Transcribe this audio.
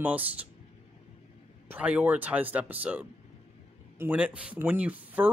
Most prioritized episode. When you first